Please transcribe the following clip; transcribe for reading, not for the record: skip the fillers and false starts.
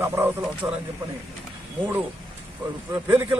అమరావతిలో ఉంచాలని చెప్పని 3 పేలికలు.